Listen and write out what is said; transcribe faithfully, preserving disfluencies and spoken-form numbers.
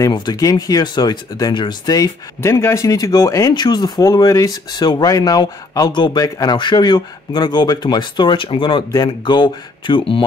Name of the game here, so it's Dangerous Dave. Then guys, you need to go and choose the folder where it is. So right now I'll go back and I'll show you. I'm gonna go back to my storage. I'm gonna then go to my